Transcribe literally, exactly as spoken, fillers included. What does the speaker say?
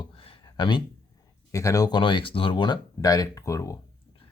আমি এখানেও কোনো এক্স ধরবো না, ডাইরেক্ট করব।